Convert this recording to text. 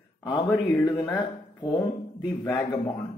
அவர் எழுதின போம் தி வேகபாண்ட்.